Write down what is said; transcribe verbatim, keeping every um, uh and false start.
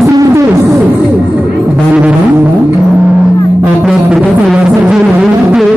म्हणतोस? बालवीरा, आपल्या पित्याचा वारसा घेऊन आलेला.